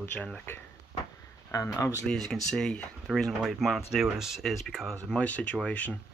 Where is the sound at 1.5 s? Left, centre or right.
Left.